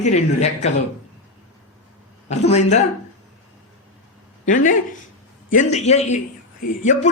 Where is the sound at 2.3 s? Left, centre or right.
Left.